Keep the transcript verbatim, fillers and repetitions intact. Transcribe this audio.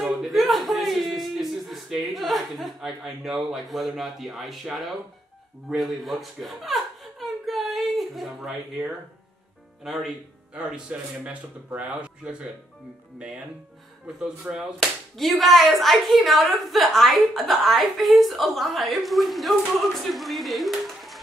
So th- th- this is this, this is the stage where I can I, I know like whether or not the eyeshadow really looks good. I'm crying. Because I'm right here, and I already I already said I mean I messed up the brows. She looks like a man with those brows. You guys, I came out of the eye the eye phase alive with no pokes or bleeding.